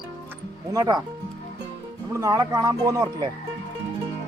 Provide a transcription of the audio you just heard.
മൂന്നാട്ടാ, നമ്മൾ നാളെ കാണാൻ പോകുന്ന പറഞ്ഞില്ലേ?